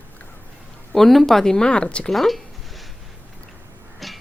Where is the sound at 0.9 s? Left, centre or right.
Centre; by 2.1 s left.